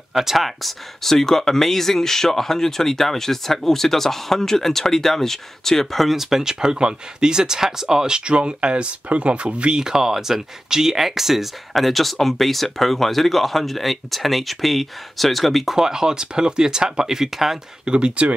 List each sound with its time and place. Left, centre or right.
0.1 s speech: centre
1.1 s speech: centre
6.0 s speech: centre
6.6 s speech: right
8.2 s speech: right
9.8 s speech: right; by 15.7 s centre
15.7 s speech: centre
17.8 s speech: right